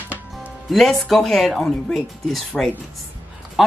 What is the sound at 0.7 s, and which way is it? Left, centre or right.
Speech, centre.